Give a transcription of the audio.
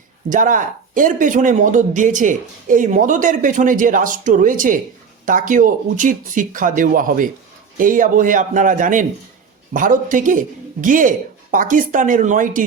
যারা এর পেছনে মদত দিয়েছে, এই মদতের পেছনে যে রাষ্ট্র রয়েছে তাকেও উচিত শিক্ষা দেওয়া হবে। এই আবহে আপনারা জানেন, ভারত থেকে গিয়ে পাকিস্তানের 9টি।